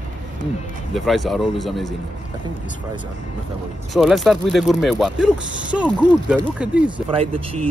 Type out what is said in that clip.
The fries are always amazing. I think these fries are my favorite. So let's start with the gourmet one. They look so good. Look at this. Fried cheese.